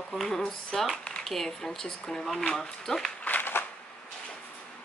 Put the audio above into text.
Con Mussa, che Francesco ne va matto.